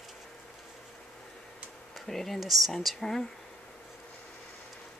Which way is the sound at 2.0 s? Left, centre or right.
Centre.